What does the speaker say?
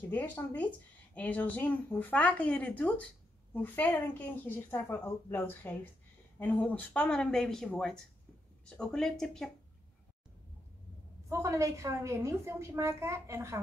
Weerstand biedt. En je zal zien hoe vaker je dit doet, hoe verder een kindje zich daarvoor ook blootgeeft. En hoe ontspanner een babytje wordt. Dat is ook een leuk tipje. Volgende week gaan we weer een nieuw filmpje maken en dan gaan we.